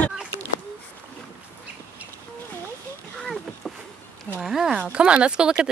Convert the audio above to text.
Wow. Come on, let's go look at the